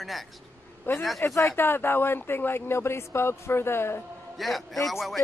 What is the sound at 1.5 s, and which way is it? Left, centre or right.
Speech, left.